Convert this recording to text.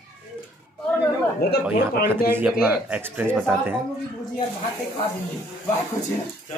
और यहाँ पर खत्री जी अपना एक्सपीरियंस बताते हैं।